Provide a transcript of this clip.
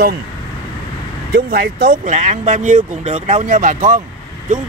Tuần. Chúng phải tốt là ăn bao nhiêu cũng được đâu nha bà con. Chúng.